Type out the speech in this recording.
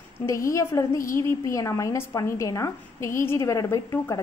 இந்த இஎஃப்லேருந்து இவிபியை நான் மைனஸ் பண்ணிட்டேன்னா இந்த இஜி டிவைடட் பை 2.